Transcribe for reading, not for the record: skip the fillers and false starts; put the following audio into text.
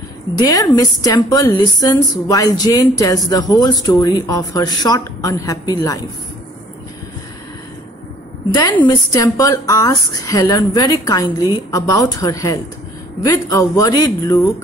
There Miss Temple listens while Jane tells the whole story of her short unhappy life. Then Miss Temple asks Helen very kindly about her health. With a worried look,